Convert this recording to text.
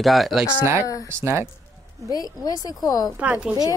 Got like snack? Snack? Big, what's it called? Plantain.